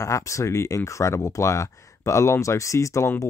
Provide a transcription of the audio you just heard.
An absolutely incredible player. But Alonso sees the long ball.